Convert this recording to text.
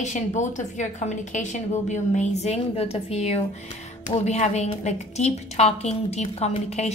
Both of your communication will be amazing. Both of you will be having like deep talking, deep communication.